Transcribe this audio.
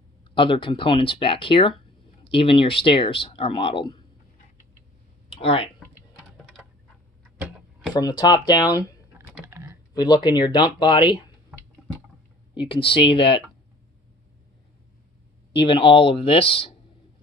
Other components back here. Even your stairs are modeled. All right. From the top down, if we look in your dump body, you can see that even all of this